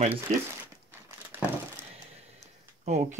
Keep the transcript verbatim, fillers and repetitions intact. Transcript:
Mai deschis. Ok.